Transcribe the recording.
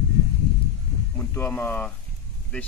Mun tuam a.